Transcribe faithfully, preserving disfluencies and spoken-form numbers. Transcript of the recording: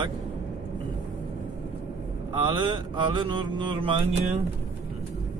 Ale, ale no, normalnie.